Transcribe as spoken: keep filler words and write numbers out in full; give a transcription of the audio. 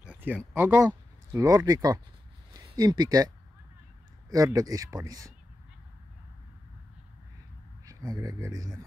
Tehát jön Aga, Lordika, Impike, Ördög és Panisz. És megreggeliznek.